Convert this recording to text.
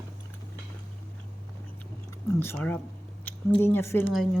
Ang sarap. Hindi niya feel ngayon.